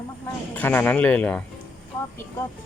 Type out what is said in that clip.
มากๆเลย ขนาดนั้นเลยเหรอ เพราะปิดก็